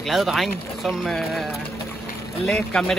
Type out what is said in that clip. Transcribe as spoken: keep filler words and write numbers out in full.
Glad dreng, som øh, leker med.